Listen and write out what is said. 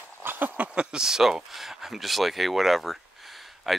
So I'm just like, hey, whatever. I